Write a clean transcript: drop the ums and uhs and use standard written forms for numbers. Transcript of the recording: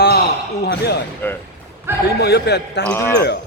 우 하면 거의 뭐 옆에 다 휘둘려요.